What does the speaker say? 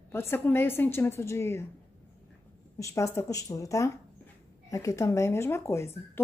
Pode ser com meio centímetro de espaço da costura, tá? Aqui também, mesma coisa.